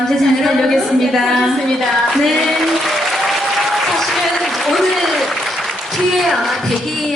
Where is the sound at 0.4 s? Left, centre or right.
Centre.